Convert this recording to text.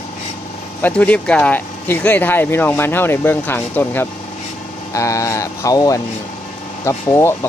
วัตถุดิบกะที่เคยถ่ายพี่น้องบ้านเฮาได้เบิ่งข้างต้นครับ เผาอันกระโปะบั